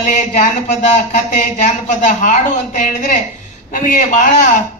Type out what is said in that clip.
ಜಾನಪದ ಕತೆ, ಜಾನಪದ ಹಾಡು ಅಂತ ಹೇಳಿದರೆ ನನಗೆ ಬಹಳ.